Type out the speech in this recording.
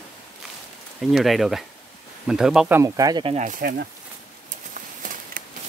Thấy nhiêu đây được rồi. Mình thử bóc ra một cái cho cả nhà xem nhé.